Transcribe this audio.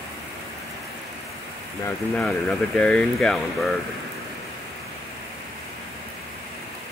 Imagine that, another day in Gatlinburg.